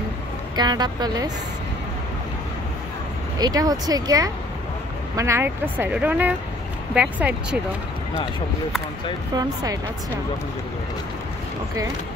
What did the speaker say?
Canada palace, এটা হচ্ছে গিয়া মানে আরেকটা সাইড, ওটা মানে ব্যাক সাইড ছিল। না, সবগুলো front side. Front side, আচ্ছা। যখন যেটা। ওকে।